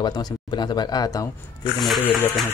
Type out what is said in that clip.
बाद मैं सिंपल यहाँ से बैक आता हूँ, क्योंकि मेरे वीडियो पे।